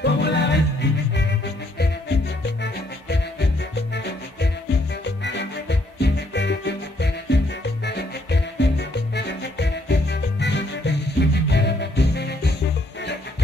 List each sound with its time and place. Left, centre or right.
0.0 s music: left
2.6 s music: left